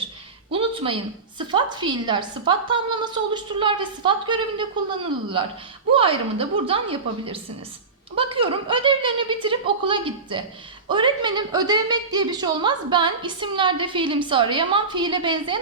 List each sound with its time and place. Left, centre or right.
0.5 s a sound: centre
1.4 s a woman's voice: centre
5.9 s a woman's voice: centre